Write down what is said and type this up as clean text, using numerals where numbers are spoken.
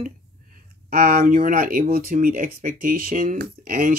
You were not able to meet expectations, and